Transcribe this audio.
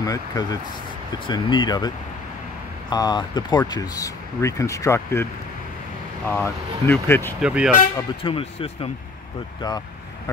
It because it's in need of it. The porches reconstructed, new pitch. There'll be a bituminous system, but I